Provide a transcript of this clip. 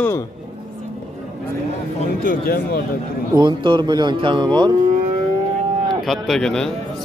14 kam bor deb turibman. 14 million kami bor. Kattagina.